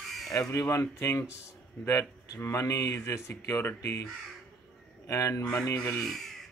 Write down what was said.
Everyone thinks that money is a security and money will